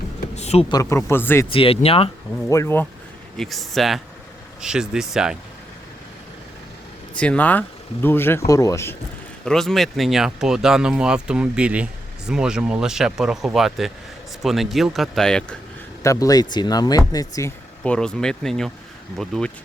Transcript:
Супер пропозиція дня: Volvo XC60. Ціна дуже хороша. Розмитнення по даному автомобілі зможемо лише порахувати з понеділка, так як таблиці на митниці по розмитненню будуть.